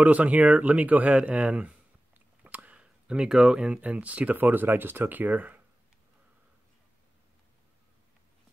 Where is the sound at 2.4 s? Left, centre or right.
Right.